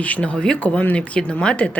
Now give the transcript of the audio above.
Віку вам необхідно мати.